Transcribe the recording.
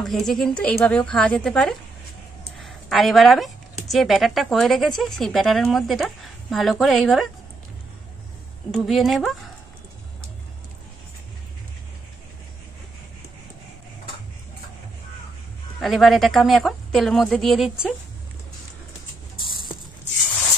ভেজে কিন্তু এইভাবেও খাওয়া যেতে পারে। আর এবার আমি যে ব্যাটারটা করে রেখেছি সেই ব্যাটারের মধ্যে এটা ভালো করে এইভাবে ডুবিয়ে নেব। আর এবার এটাকে আমি এখন তেলের মধ্যে দিয়ে দিচ্ছি।